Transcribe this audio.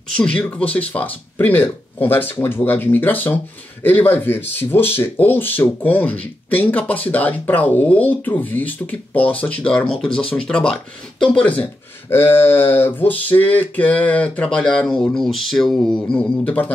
Sugiro que vocês façam. Primeiro, converse com um advogado de imigração. Ele vai ver se você ou seu cônjuge tem capacidade para outro visto que possa te dar uma autorização de trabalho. Então, por exemplo, você quer trabalhar no departamento